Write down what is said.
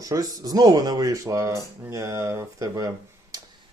Щось знову не вийшло в тебе.